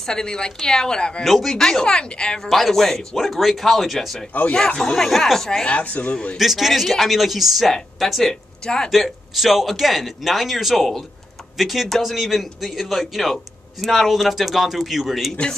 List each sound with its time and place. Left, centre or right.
0.0 s speech: centre
1.2 s speech: centre
2.5 s a man's voice: centre
4.3 s speech: left
4.7 s speech: centre
5.7 s speech: left
6.3 s a man's voice: centre
8.9 s a man's voice: centre